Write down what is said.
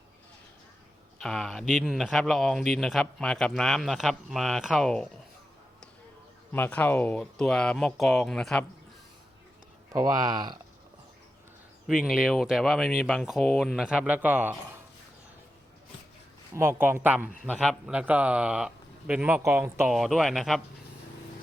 ดินนะครับละอองดินนะครับ มากับน้ำนะครับ มาเข้าตัวหม้อกรองนะครับ เพราะว่า วิ่งเร็วแต่ว่าไม่มีบังโคลนนะครับ แล้วก็ หม้อกรองต่ำนะครับ แล้วก็เป็นหม้อกรองต่อด้วยนะครับ